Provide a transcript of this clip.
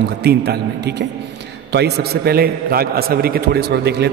तीन ताल में, ठीक है। तो आइए सबसे पहले राग आसावरी के थोड़े स्वर देख लेते।